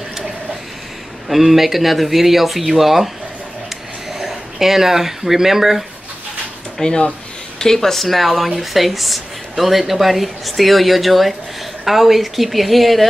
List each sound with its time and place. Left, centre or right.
1.3 s speech: centre
4.2 s speech: centre
6.8 s speech: left; by 13.1 s centre